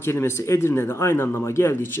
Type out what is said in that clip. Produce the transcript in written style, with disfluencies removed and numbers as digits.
Kelimesi Edirne'de aynı anlama geldiği için.